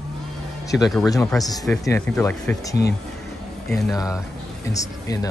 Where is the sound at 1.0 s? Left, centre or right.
Centre.